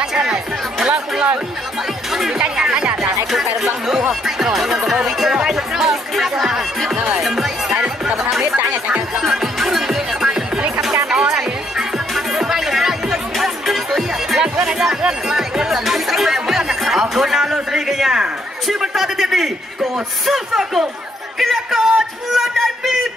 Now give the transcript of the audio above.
ឡើងឡើងចាញ់ចាញ់អាឯគូកែរំលងមូហ៎ខ្ញុំទៅមើលវិញគូហ្នឹងហើយតែតែថាមានចាញ់ចាញ់កែរំលងនេះកម្មការល្អណាស់នេះឡើងឡើងឡើង អរគុណណាស់លោកស្រីកញ្ញាជាបន្តទៅទៀតនេះក៏សូមស្វាគមន៍កីឡាករឆ្លងដៃពី